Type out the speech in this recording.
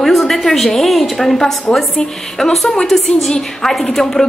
Eu uso detergente pra limpar as coisas, assim. Eu não sou muito assim de, ai, tem que ter um produto.